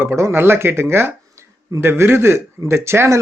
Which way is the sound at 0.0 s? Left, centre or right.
Right.